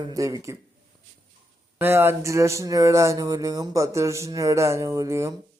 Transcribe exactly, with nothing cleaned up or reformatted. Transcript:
ലഭിക്കും. അഞ്ച് ലക്ഷം രൂപയുടെ ആനുകൂല്യവും പത്ത് ലക്ഷം രൂപയുടെ ആനുകൂല്യവും.